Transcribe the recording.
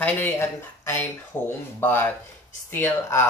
Finally, I'm home, but still,